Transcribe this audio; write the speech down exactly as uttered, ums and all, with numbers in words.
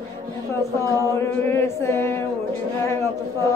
If I called you, listen, would you hang up the phone?